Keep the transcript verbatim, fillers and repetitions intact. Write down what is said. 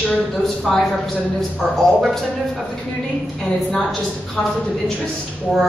Sure that those five representatives are all representative of the community, and it's not just a conflict of interest or.